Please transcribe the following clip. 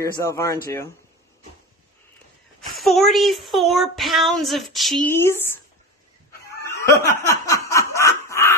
Yourself, aren't you? 44 pounds of cheese?